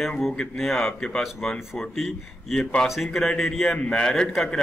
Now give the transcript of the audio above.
हैं वो कितने हैं आपके पास 140। ये पासिंग क्राइटेरिया है। मेरिट का।